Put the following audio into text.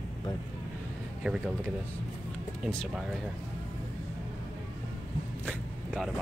But here we go, look at this. Instabuy right here. Gotta buy.